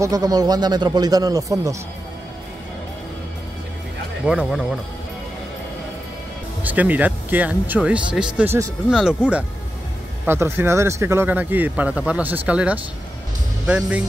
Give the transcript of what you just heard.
Poco como el Wanda Metropolitano en los fondos. Bueno, bueno, bueno. Es que mirad qué ancho es. Esto es una locura. Patrocinadores que colocan aquí para tapar las escaleras.